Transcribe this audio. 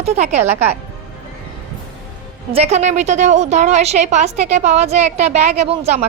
থাকে এলাকায়। যেখানে মৃতদেহ উদ্ধার হয় সেই পাশ থেকে পাওয়া যায় একটা ব্যাগ এবং জামা।